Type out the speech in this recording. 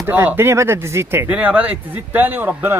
الدنيا بدات تزيد تاني. الدنيا بدات تزيد تاني وربنا.